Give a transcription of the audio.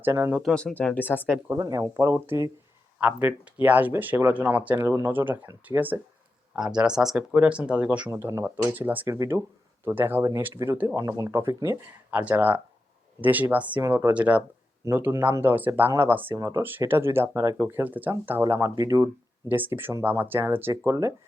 Channel নতুন আছেন চ্যানেলটি সাবস্ক্রাইব করবেন এবং পরবর্তী আপডেট কি আসবে সেগুলোর জন্য আমার চ্যানেলের উপর নজর রাখেন, ঠিক আছে? আর যারা সাবস্ক্রাইব করে রাখছেন তাদেরকে অসংখ্য ধন্যবাদ। তো এই ছিল আজকের ভিডিও। তো দেখা হবে নেক্সট ভিডিওতে অন্য কোনো টপিক নিয়ে। আর যারা দেশি বাস সিমুলেটর, যেটা নতুন নাম দেওয়া হয়েছে বাংলা বাস সিমুলেটর, সেটা যদি আপনারা কেউ খেলতে চান তাহলে আমার ভিডিও ডেসক্রিপশন বা আমার চ্যানেলে চেক করলে।